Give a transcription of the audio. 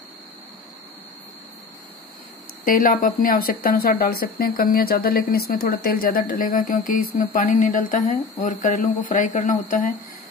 तेल आप अपनी आवश्यकता अनुसार डाल सकते हैं, कम या ज़्यादा, लेकिन इसमें थोड़ा तेल ज़्यादा डलेगा क्योंकि इसमें पानी नहीं डलता है और करेलों को फ्राई करना होता है।